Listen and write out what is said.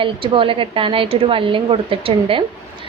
Belt പോലെ കെട്ടാനായിട്ടൊരു വള്ളിയും കൊടുത്തിട്ടുണ്ട്.